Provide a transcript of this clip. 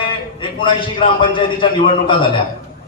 79 ग्रामपंचायतीच्या निवडणुका झाल्या.